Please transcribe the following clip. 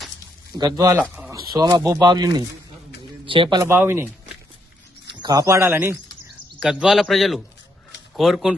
గద్వాల సోమ భూబావిని, చేపల బావిని కాపాడాలని గద్వాల ప్రజలు కోరుకుంటూ.